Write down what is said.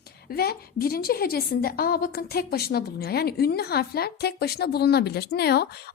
Ve birinci hecesinde A bakın tek başına bulunuyor. Yani ünlü harfler tek başına bulunabilir. Ne o?